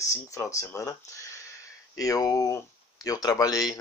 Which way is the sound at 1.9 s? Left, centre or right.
Left.